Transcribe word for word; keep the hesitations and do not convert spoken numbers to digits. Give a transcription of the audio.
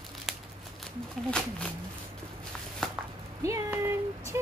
Ano pala siya, guys? Yan!